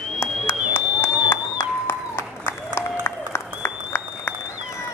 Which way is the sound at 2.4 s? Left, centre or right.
Left.